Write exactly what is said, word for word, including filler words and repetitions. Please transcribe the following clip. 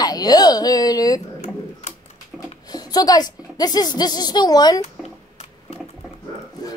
Yeah. So guys, this is this is the one.